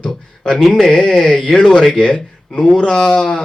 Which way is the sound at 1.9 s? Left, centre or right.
Left.